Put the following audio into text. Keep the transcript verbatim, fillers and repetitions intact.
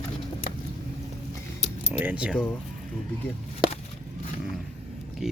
Ayan siya. Ito, tubig yan. Mm.